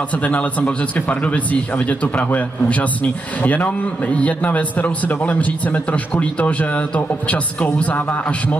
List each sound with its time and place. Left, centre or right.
0.1 s a man's voice: left